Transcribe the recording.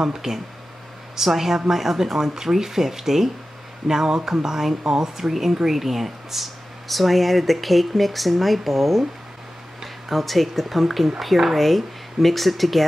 Pumpkin. So I have my oven on 350. Now I'll combine all three ingredients. So I added the cake mix in my bowl. I'll take the pumpkin puree, mix it together.